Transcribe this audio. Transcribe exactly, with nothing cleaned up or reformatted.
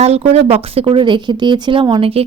লাল করে বক্সে করে রেখে দিয়েছিলাম, অনেকে।